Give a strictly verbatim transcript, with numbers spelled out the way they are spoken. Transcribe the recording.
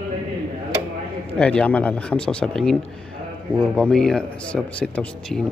ادي عمل على خمسة وسبعين وربعمية ستة وستين.